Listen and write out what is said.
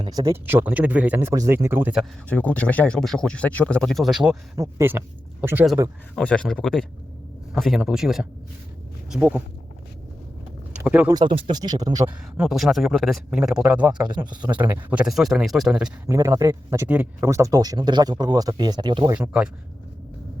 Сидить чітко, нічого не двигається, не скользить, не крутиться. Все його крутиш, вращаєш, робиш, що хочеш. Все чітко заподлицо зайшло. Ну, пісня. В общем, що я зробив? Ну, ось я можу покрутити. Офігенно получилося. Збоку. Во-первых, руль став товстіший, потому що, ну, толщина цієї оплетки десь міліметра полтора-два, скажем, ну, з одної сторони. Получается, з цієї сторони і з тої сторони, то есть міліметра на 3, на 4 руль став толще. Ну, держать його просто песня, ти його трогаєш, ну, кайф.